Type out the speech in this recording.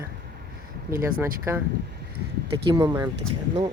Біля значка такі моментики. Ну,